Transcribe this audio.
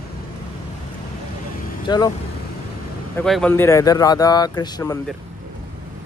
चलो देखो एक मंदिर है इधर, राधा कृष्ण मंदिर।